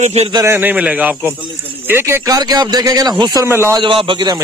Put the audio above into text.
फिरते रहे, नहीं मिलेगा आपको। एक एक करके आप देखेंगे ना, हुस्न में लाजवाब बकरियां।